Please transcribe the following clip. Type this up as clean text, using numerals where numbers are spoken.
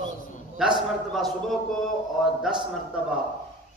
10 मरतबा सुबह को और 10 मरतबा।